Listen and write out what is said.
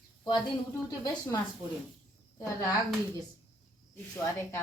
কদিন উঠে উঠে বেশ মাছ পড়েনি, তা রাগ হয়ে গেছে। এই চরে।